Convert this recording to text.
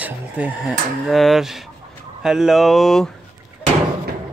चलते हैं अंदर। हेलो।